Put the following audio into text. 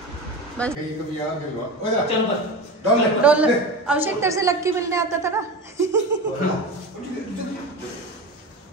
बस। कभी यार कभी। डोल अभिषेक तेरे से लक्की मिलने आता था ना।